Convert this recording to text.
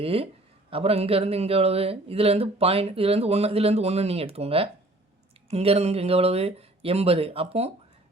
அப்புறம் இங்கேருந்து இங்கே எவ்வளவு? இதுலேருந்து பாயிண்ட், இதுலேருந்து 1, இதுலேருந்து 1 நீங்கள் எடுத்துக்கோங்க. இங்கேருந்து இங்கே எவ்வளவு? 80. அப்போ.